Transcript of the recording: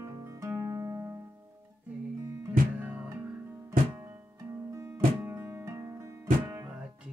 A L.